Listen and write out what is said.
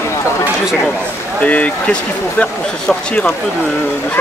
Ça peut toucher tout le monde. Et qu'est-ce qu'il faut faire pour se sortir un peu de